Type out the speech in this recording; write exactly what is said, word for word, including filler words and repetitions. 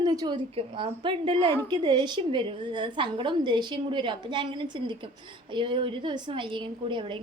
എന്ന് ചോദിക്കും. അപ്പം ഉണ്ടല്ലോ എനിക്ക് ദേഷ്യം വരും, സങ്കടവും ദേഷ്യം കൂടി വരും. അപ്പം ഞാൻ ഇങ്ങനെ ചിന്തിക്കും, അയ്യോ ഒരു ദിവസം വയ്യെങ്കിൽ കൂടി എവിടെയെങ്കിലും.